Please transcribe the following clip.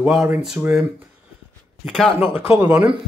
Who are into them. You can't knock the colour on them.